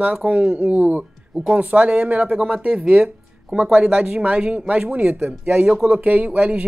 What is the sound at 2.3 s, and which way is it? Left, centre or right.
Speech, centre.